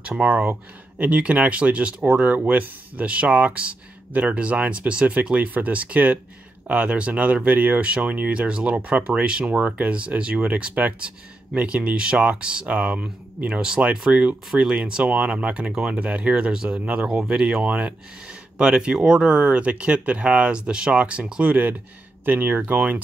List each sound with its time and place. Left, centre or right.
0.0 s speech: centre